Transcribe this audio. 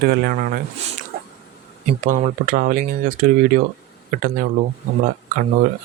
കല്യാണമാണ്. ഇപ്പോൾ നമ്മളിപ്പോൾ ട്രാവലിങ്ങിന് ജസ്റ്റ് ഒരു വീഡിയോ ഇട്ടെന്നേ ഉള്ളൂ. നമ്മളെ കണ്ണൂർ.